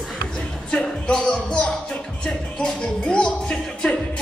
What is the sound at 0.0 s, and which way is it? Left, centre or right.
Music, centre.